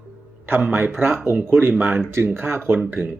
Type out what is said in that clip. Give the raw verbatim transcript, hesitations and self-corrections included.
ทำไมพระองคุลิมาลจึงฆ่าคนถึง